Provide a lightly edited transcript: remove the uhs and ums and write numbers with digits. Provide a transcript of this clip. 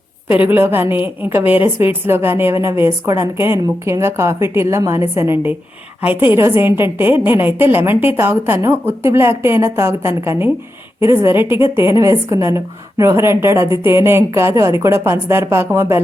పెరుగులో కానీ ఇంకా వేరే స్వీట్స్లో కానీ ఏమైనా వేసుకోవడానికే నేను ముఖ్యంగా కాఫీ టీల్లో మానేశానండి. అయితే ఈరోజు ఏంటంటే నేనైతే లెమన్ టీ తాగుతాను, ఉత్తి బ్లాక్ టీ అయినా తాగుతాను, కానీ ఈరోజు వెరైటీగా తేనె వేసుకున్నాను. నోహర్ అంటాడు అది తేనె ఏం కాదు, అది కూడా పంచదార పాకమో బెల్లం.